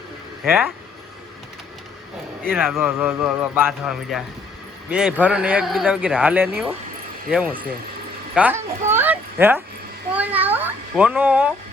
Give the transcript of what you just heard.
હે એલા, જો જો જો જો, બાથવા મીડ્યા બે ભરો ને એકબીજા વગેરે હાલે નહીં હો, એવું છે કા? હે, કોનો?